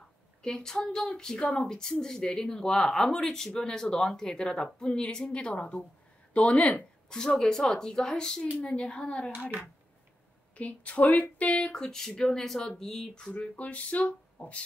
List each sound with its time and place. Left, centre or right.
0.4 s a woman's voice: centre
7.1 s a woman's voice: centre
10.5 s speech: left
11.6 s speech: centre
13.3 s speech: left